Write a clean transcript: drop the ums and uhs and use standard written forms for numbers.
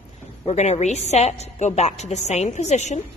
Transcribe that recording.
We're going to reset, go back to the same position.